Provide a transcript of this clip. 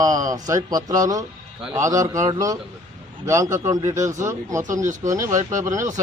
Site పత్రాలు, ఆధార్ కార్డులు, bank account details మొత్తం తీసుకొని వైట్ పేపర్ మీద.